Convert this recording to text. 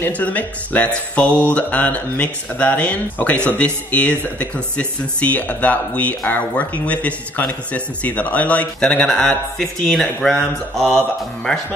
Into the mix. Let's fold and mix that in. Okay, so this is the consistency that we are working with. This is the kind of consistency that I like. Then I'm gonna add 15 grams of marshmallow.